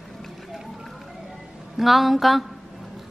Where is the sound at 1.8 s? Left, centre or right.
Centre.